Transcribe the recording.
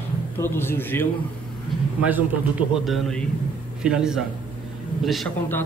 Produziu gelo, mais um produto rodando aí, finalizado. Vou deixar contato.